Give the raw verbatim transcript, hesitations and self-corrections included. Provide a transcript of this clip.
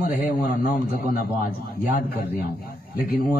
है उनका नाम जको ना आज याद कर रहा हूँ, लेकिन।